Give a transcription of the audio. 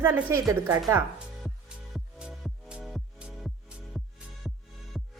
തന്നെ ചെയ്തെടുക്കാം കേട്ടോ.